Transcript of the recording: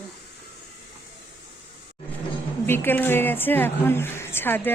বিকেল হয়ে গেছে, এখন ছাদে।